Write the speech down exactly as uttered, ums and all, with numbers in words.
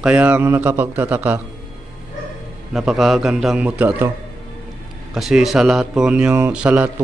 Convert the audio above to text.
Kaya ang nakapagtataka, napakagandang mutya to. Kasi sa lahat po nyo, sa lahat po.